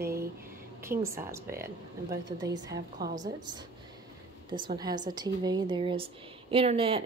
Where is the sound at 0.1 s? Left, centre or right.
Right.